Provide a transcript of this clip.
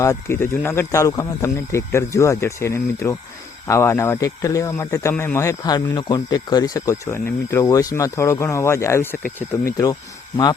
વાત કરીએ તો જુનાગઢ તાલુકામાં તમને ટ્રેક્ટર જોવા જશે. અને મિત્રો, આવા નવા ટ્રેક્ટર લેવા માટે તમે મહેર ફાર્મિંગનો કોન્ટેક કરી શકો છો. અને મિત્રો, વોઇસમાં થોડો ઘણો અવાજ આવી શકે છે, તો મિત્રો, માફ.